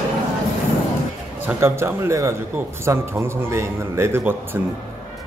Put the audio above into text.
잠깐 짬을 내가지고 부산 경성대에 있는 레드버튼.